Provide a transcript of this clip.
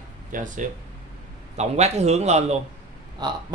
Chờ xíu. Tổng quát cái hướng lên luôn.